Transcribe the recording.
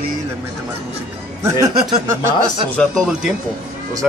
Le mete más música. Más, o sea, todo el tiempo. O sea,